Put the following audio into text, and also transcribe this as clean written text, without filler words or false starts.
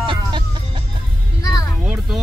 Por favor, todos.